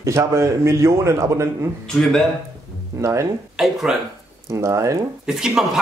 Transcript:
Ich habe Millionen Abonnenten. Julien Bam. Nein. ApeCrime. Nein. Jetzt gib mal ein paar.